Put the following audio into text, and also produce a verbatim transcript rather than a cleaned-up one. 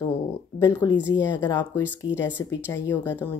तो बिल्कुल इजी है। अगर आपको इसकी रेसिपी चाहिए होगा तो मुझे।